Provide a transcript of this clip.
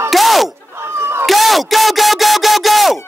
Go! Go! Go, go, go, go, go!